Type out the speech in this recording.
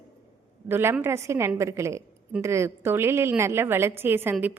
துலாம் ராசி நண்பர்களே, இன்று தொழிலில் நல்ல வளர்ச்சியை சந்திப்ப.